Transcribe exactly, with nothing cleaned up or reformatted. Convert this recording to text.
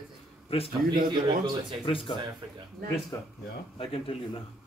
Priska. Do you know the answer? Priska. South Africa. Priska. Yeah. I can tell you now.